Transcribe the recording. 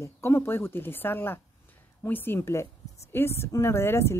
¿Cómo puedes utilizarla? Muy simple. Es una enredadera.